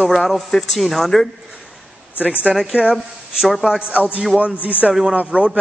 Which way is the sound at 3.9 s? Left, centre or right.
Right.